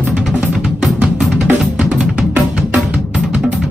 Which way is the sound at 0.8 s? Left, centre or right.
Centre.